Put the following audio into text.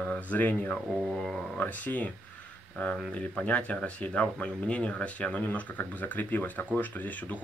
Зрение о России или понятие о России, да, вот мое мнение о России, оно немножко как бы закрепилось такое, что здесь все.